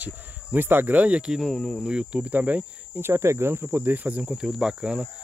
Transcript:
No Instagram e aqui no YouTube também. A gente vai pegando para poder fazer um conteúdo bacana.